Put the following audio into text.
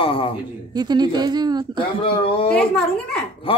हाँ। इतनी तेज मत। Camera roll. तेज मारूंगी मैं। हाँ।